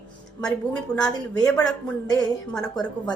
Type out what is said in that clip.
మరి భూమి పునాదులు వేయబడక ముందే మన కొరకు.